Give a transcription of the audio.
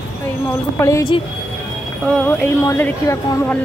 ତ ଏଇ ମଲ୍କୁ ପଳେଇ ଯାଇଛି। ତ ଏଇ ମଲ୍ରେ ଦେଖିବା କ'ଣ ଭଲ।